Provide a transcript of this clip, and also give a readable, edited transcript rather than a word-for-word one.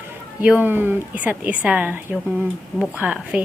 Yung isa't isa, yung mukha, face.